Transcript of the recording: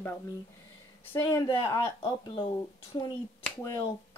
About me saying that I upload 2012.